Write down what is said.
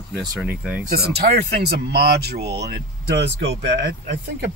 Or anything. This entire thing's a module, and it does go back. I think.